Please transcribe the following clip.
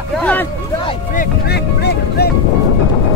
Brake, brake, brake, brake.